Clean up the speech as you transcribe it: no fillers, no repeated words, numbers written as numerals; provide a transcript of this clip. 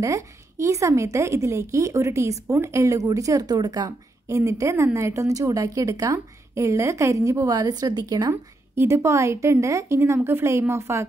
ഈ സമയത്ത് ഇതിലേക്ക് ഒരു ടീസ്പൂൺ എള്ള് കൂടി ചേർത്ത് കൊടുക്കാം. എന്നിട്ട് നന്നായിട്ടൊന്ന് ചൂടാക്കിയെടുക്കാം. എള്ള് കരിഞ്ഞു പോവാതെ ശ്രദ്ധിക്കണം. ഇതിപ്പോൾ ആയിട്ടുണ്ട്. ഇനി നമുക്ക് ഫ്ലെയിം ഓഫ് ആക്കാം.